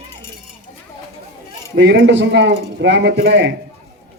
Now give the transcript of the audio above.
இந்த இரண்டு சுண்ணாம் கிராமத்தில்.